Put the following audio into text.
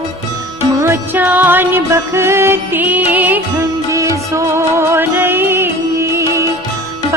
مٲچانہِ بختی ہٕنٛدِ زورے۔